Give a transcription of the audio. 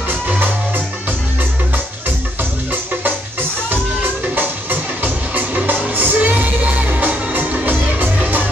(no speech)